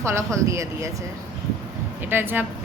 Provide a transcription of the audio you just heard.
ফলাফল দিয়ে দিয়েছে। এটা যা।